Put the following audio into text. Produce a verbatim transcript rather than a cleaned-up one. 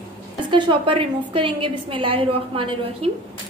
इसका shopper remove करेंगे। बिस्मिल्लाहिर्रहमानिर्रहीम।